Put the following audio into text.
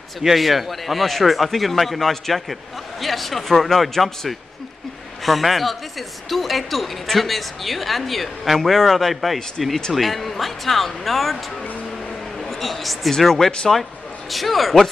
To be sure what it I'm not sure. I think it'd make a nice jacket. Yeah, sure. For no, a jumpsuit. For a man. So this is tu e tu. In Italian means you and you. And where are they based in Italy? In my town, North East. Is there a website? Sure.